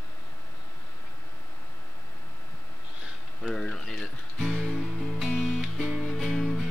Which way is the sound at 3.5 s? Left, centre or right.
Centre.